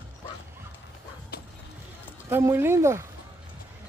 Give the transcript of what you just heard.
Está muy lindo.